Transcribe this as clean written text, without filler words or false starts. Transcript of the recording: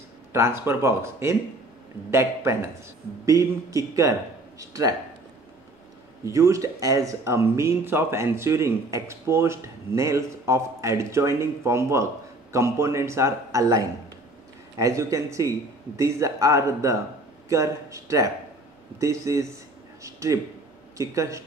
Transfer box in deck panels. Beam kicker strap, used as a means of ensuring exposed nails of adjoining formwork components are aligned. As you can see, these are the kicker strap. This is strip, kicker.